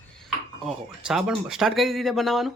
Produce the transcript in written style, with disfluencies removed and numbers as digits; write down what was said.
ઓહો, ચા પણ સ્ટાર્ટ કરી દીધી બનાવવાનું.